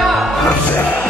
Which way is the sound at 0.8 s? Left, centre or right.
Left.